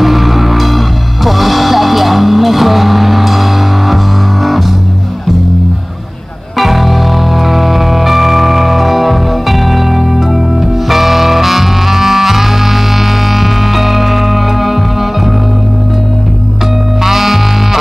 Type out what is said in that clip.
Pórtate aún mejor.